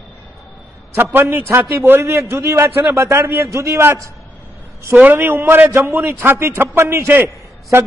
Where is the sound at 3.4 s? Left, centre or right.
Right.